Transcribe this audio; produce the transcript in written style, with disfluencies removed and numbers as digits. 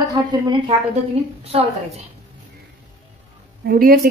हा डिटर्मिनंट ह्या पद्धतीने सॉल्व्ह करायचा आहे. UDX.